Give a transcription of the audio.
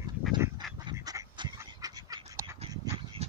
(no speech)